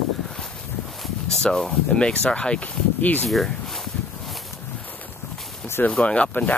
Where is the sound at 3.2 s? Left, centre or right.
Centre.